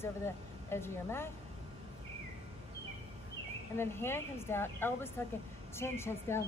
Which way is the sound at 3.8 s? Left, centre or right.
Centre.